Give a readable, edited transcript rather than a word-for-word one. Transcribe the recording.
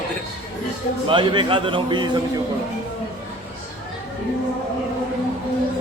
માજી ભાઈ ખાધું ને હું બીજી ચમચી ઉપર.